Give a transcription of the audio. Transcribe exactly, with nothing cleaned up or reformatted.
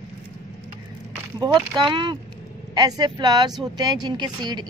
बहुत कम ऐसे फ्लावर्स होते हैं जिनके सीड।